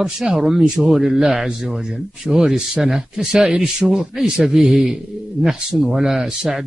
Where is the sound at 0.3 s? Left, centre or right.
Centre.